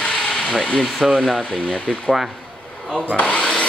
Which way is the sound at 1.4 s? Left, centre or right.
Left.